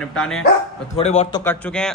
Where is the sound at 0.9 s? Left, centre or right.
Left.